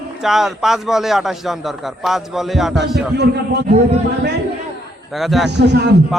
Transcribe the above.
4-5 বলে 28 রান দরকার, 5 বলে 28 রান। দেখা যাক।